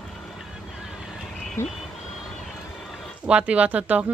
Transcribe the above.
Watwi watho tok.